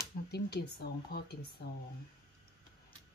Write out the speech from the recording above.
น้องติ้มกินสอง พ่อกินสอง